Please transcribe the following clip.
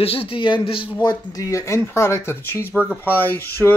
This is the end. This is what the end product of the cheeseburger pie should